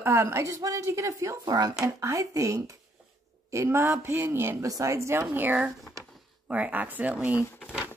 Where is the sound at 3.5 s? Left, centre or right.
Right.